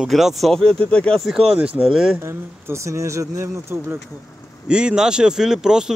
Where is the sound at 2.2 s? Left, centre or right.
Right.